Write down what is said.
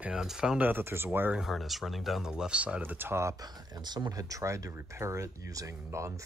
And found out that there's a wiring harness running down the left side of the top, and someone had tried to repair it using